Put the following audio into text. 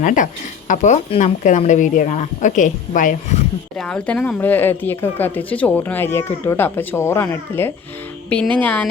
കേട്ടോ. അപ്പോൾ നമുക്ക് നമ്മുടെ വീഡിയോ കാണാം. Okay, bye. രാവിലെ തന്നെ നമ്മൾ തീയൊക്കെ കത്തിച്ച് ചോറിന് അരിയൊക്കെ ഇട്ടു കേട്ടോ. അപ്പോൾ ചോറാണ് അടുപ്പിൽ. പിന്നെ ഞാൻ